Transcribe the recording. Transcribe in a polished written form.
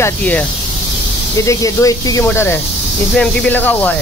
आती है। ये देखिए 2 HP की मोटर है, इसमें MCB लगा हुआ है।